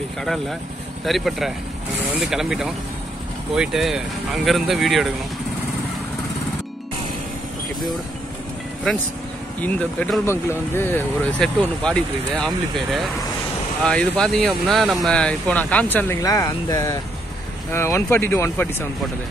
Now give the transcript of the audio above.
கடலில் தறிப்பற்ற அங்கே வந்து கிளம்பிட்டோம். போயிட்டு அங்கேருந்து வீடியோ எடுக்கணும். ஓகே, எப்படி விடு ஃப்ரெண்ட்ஸ். இந்த பெட்ரோல் பங்க்கில் வந்து ஒரு செட்டு ஒன்று பாடிட்டு இருக்குது, ஆம்பளி பேர். இது பார்த்தீங்க அப்படின்னா நம்ம இப்போ நான் காமிச்சேன் இல்லைங்களா, அந்த 142 147 போட்டது.